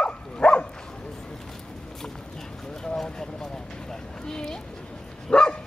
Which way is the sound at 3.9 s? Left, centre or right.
Centre.